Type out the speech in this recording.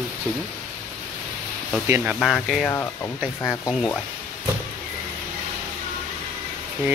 Chính. Đầu tiên là ba cái ống tay pha co nguội.